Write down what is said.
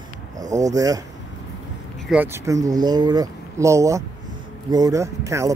All there. Strut, spindle, lower, rotor, caliper.